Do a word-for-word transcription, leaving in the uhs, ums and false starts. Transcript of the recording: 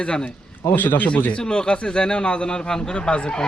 জানে। অবশ্যই দর্শক বুঝে। কিছু লোক আছে জানেও না জানার ভান করে বাজে।